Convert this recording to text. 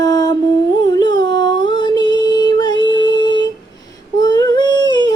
నీవై. ఉర్వి.